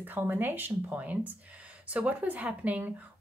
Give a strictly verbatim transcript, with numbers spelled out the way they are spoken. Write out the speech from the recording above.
Culmination point. So what was happening?